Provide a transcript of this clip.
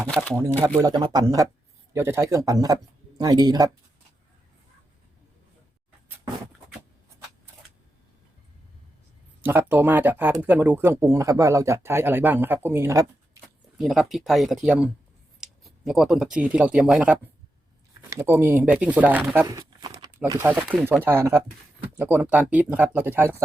นะครับห่อหนึ่งนะครับ โดยเราจะมาปั่นนะครับ เดี๋ยวจะใช้เครื่องปั่นนะครับ ง่ายดีนะครับ นะครับต่อมาจะพาเพื่อนๆมาดูเครื่องปรุงนะครับ ว่าเราจะใช้อะไรบ้างนะครับ ก็มีนะครับ นี่นะครับพริกไทยกระเทียม แล้วก็ต้นผักชีที่เราเตรียมไว้นะครับ แล้วก็มีเบกกิ้งโซดานะครับ เราจะใช้สักครึ่งช้อนชานะครับ แล้วก็น้ำตาลปี๊บนะครับ เราจะใช้สัก